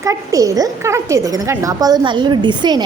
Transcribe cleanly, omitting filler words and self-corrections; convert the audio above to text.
Cut ചെയ്ത് connect ചെയ്തേക്കുന്നത് കണ്ടോ. അപ്പോൾ അത് നല്ലൊരു ഡിസൈൻ.